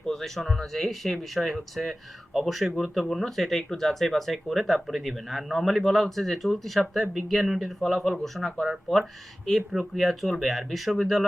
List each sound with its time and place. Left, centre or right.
0.0 s speech: centre